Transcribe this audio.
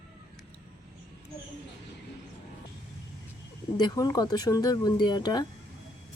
দেখুন কত সুন্দর বুন্দিয়াটা।